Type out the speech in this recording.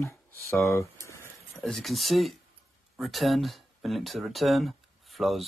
So as you can see, return, been linked to the return, flows.